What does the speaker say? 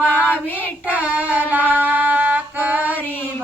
विठ्ठला करी.